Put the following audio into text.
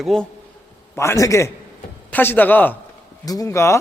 되고, 만약에 타시다가 누군가.